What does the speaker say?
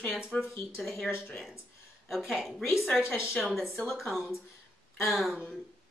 Transfer of heat to the hair strands. Okay, research has shown that silicones